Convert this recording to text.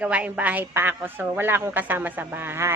Gawaing bahay pa ako, so wala akong kasama sa bahay.